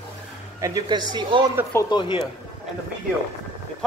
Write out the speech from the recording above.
And you can see all the photo here and the video.